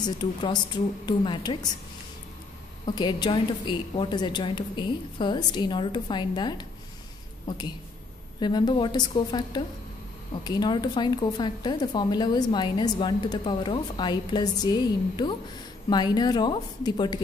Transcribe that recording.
Is a 2 cross 2 matrix. Okay, adjoint of A. What is adjoint of A? First, in order to find that, okay, remember what is cofactor? Okay, in order to find cofactor, the formula was minus 1 to the power of I plus j into minor of the particular.